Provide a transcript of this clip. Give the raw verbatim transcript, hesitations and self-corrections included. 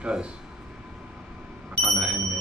Because I find that anime.